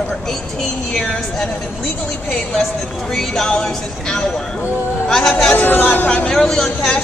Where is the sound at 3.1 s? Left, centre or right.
Centre.